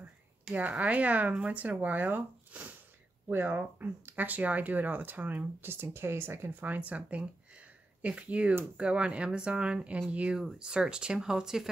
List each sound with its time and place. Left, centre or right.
0.6 s speech: right
6.7 s speech: right; by 11.7 s centre